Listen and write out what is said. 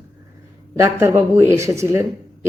ডাক্তারবাবু এসেছিলেন।